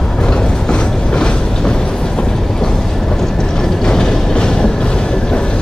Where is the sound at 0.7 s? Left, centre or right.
Left.